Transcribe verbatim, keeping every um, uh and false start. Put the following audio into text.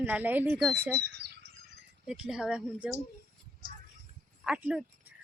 લઈ લીધો છે, એટલે હવે હું જઉં. આટલું જ.